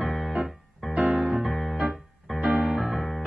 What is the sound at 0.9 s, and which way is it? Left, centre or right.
Music, right.